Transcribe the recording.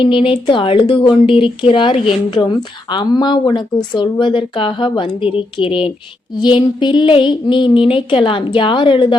நினைத்து அழுது கொண்டிருக்கிறார் என்றும் அம்மா உனக்கு சொல்வதற்காக வந்திருக்கிறேன். என் பிள்ளை, நீ நினைக்கலாம் யார் அழுதாலும்.